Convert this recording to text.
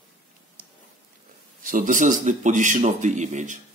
So this is the position of the image.